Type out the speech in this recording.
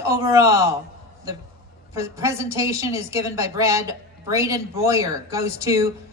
Overall, the presentation is given by Braden Boyer, goes to